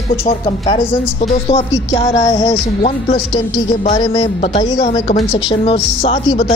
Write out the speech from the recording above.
कुछ और कंपैरिजंस। तो दोस्तों आपकी क्या राय है इस OnePlus 10T के बारे में, बताइएगा हमें कमेंट सेक्शन में, और साथ ही बताइए।